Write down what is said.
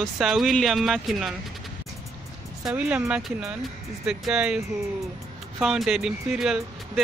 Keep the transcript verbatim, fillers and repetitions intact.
Sir William Mackinnon. Sir William Mackinnon is the guy who founded Imperial the.